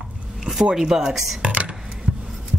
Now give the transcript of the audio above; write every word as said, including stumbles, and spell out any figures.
forty bucks.